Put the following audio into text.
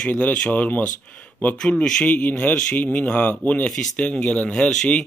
Şeylere çağırmaz. Ve kullu şeyin her şey minha o nefisten gelen her şey.